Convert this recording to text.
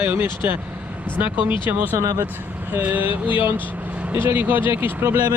Jeszcze znakomicie, można nawet ująć, jeżeli chodzi o jakieś problemy.